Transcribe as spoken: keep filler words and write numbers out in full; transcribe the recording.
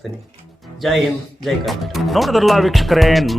ಜೈ ಹಿಂದ್, ಜೈ ಕರ್ನಾಟಕ. ನೋಡಿದ್ರಲ್ಲ ವೀಕ್ಷಕರೇ.